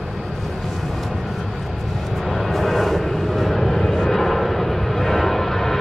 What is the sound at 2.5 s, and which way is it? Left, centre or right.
Vehicle, centre.